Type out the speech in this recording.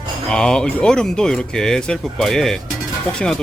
아, 여기 얼음도 이렇게 셀프바에 혹시나 또.